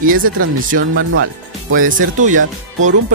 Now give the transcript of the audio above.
Y es de transmisión manual. Puede ser tuya por un